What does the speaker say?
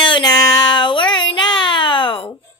Now or now.